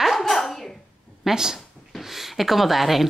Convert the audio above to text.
Oh, wel, hier. Mes. Ik kom wel daarheen.